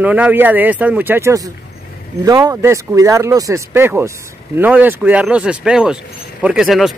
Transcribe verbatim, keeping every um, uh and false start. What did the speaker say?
En una vía de estas, muchachos, no descuidar los espejos, no descuidar los espejos, porque se nos